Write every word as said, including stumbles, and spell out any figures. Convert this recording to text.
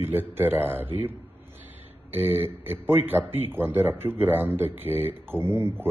Letterari e, e poi capì quando era più grande che comunque.